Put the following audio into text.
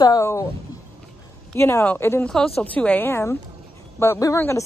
So, you know, it didn't close till 2 a.m., but we weren't going to